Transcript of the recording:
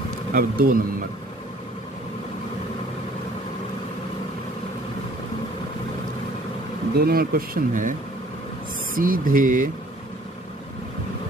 अब 2 number question है, सीधे।